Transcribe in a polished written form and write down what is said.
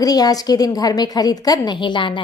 आज के दिन घर में खरीद कर नहीं लाना।